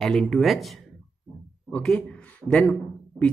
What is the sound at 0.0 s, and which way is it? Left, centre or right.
A man's voice, centre.